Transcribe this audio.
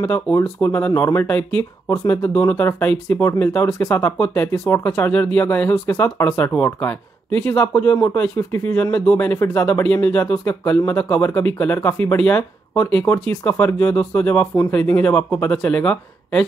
मतलब old school मतलब normal type की, और उसमें तो दोनों तरफ टाइप सी पोर्ट मिलता है और इसके साथ आपको 33 वॉट का चार्जर दिया गया है, उसके साथ 68 वॉट का है। तो ये चीज़ आपको जो है मोटो Edge 50 Fusion में दो बेनिफिट ज़्यादा बढ़िया मिल जाते हैं। उसके मतलब कवर का भी कलर काफ़ी बढ़िया है। और एक और चीज़ का फ़र्क जो है दोस्तों, जब आप फ़ोन खरीदेंगे जब आपको पता चलेगा।